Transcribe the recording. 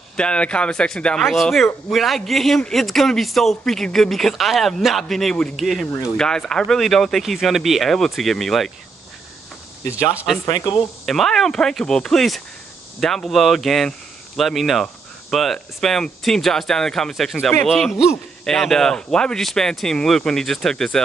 Down in the comment section down below. I swear, when I get him, it's gonna be so freaking good because I have not been able to get him really. Guys, I really don't think he's gonna be able to get me. Like, is Josh unprankable? Am I unprankable? Please, down below again, let me know. But spam Team Josh down in the comment section down below. Spam Team Luke. And why would you spam Team Luke when he just took this L?